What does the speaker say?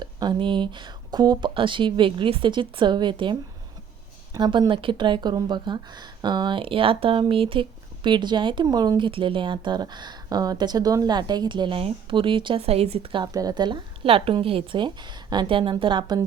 आणि खूप अशी वेगळीच त्याची चव येते. आपण नक्की ट्राय करून बघा. आता मी इथे पीठ जे आहे ते मळून घेतलेले आहे. आता त्याच्या दोन लाट्या घेतलेल्या आहे. पुरीच्या साईज इतकं आपल्याला त्याला लाटून घ्यायचं आहे आणि त्यानंतर आपण.